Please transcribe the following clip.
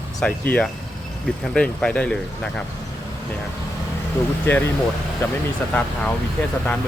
ใส่เกียร์ บิดคันเร่งไปได้เลยนะครับ นี่ครับ ตัวกุญแจรีโมทจะไม่มีสตาร์ทเท้ามีแค่สตาร์ท